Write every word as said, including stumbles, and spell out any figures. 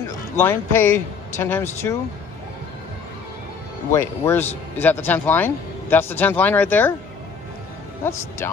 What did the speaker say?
Line pay ten times two? Wait, where's, is that the tenth line? That's the tenth line right there? That's dumb.